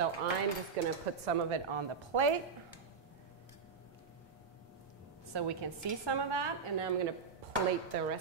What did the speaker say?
So I'm just going to put some of it on the plate so we can see some of that, and then I'm going to plate the rest.